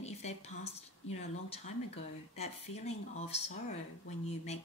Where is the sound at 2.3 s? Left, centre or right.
Centre.